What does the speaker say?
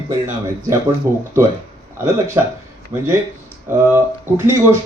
परिणाम आहेत जे आपण भोगतोय. आलं लक्षात? म्हणजे कुठली गोष्ट.